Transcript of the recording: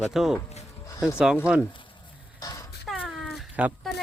ปะโททั้งสองคน ตา ครับ ตอน